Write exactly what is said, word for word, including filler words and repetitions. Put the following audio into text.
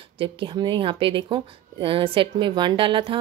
जबकि हमने यहाँ पे देखो सेट में वन डाला था।